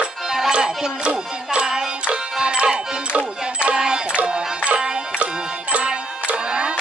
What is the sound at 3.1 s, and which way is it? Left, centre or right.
Music, right.